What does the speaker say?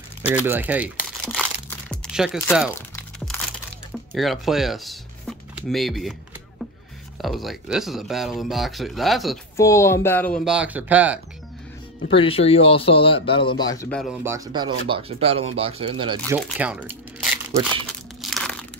They're going to be like, hey, check us out. You're going to play us. Maybe. I was like, this is a Battlin' Boxer. That's a full-on Battlin' Boxer pack. I'm pretty sure you all saw that. Battlin' Boxer, Battlin' Boxer, Battlin' Boxer, Battlin' Boxer, and then a Jolt counter, which